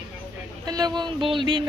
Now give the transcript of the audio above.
Dalawang bowl din.